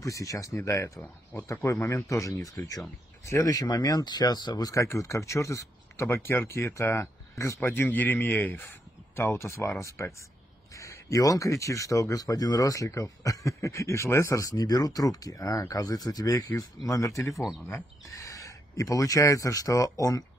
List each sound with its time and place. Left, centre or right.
0.0 s speech: left
4.8 s speech: left